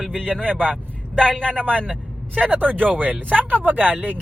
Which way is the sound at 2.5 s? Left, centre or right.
Right.